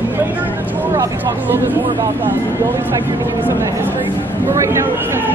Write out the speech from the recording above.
Later in the tour, I'll be talking a little bit more about the buildings back here to give you some of that history. But right now, we're just going to